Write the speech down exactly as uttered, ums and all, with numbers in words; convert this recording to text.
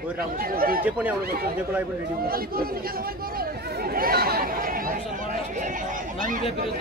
गइरहेको छु। जे पनि आउन सक्छ, जेको लागि पनि रेडी हुनु। नामिबिया विरुद्ध।